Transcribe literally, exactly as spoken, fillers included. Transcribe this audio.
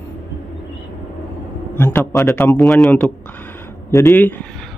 Mantap, ada tampungannya untuk, jadi.